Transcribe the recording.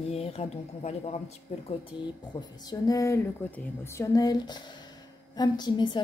Donc on va aller voir un petit peu le côté professionnel, le côté émotionnel, un petit message.